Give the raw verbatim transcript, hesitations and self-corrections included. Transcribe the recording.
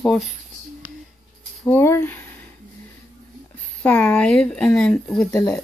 Four, four, five, and then with the lid.